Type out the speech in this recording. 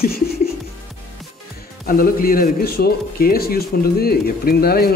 அந்தளவுக்கு கிளியராக இருக்குது. So case use பண்ணுறது எப்படி இருந்தாலும்.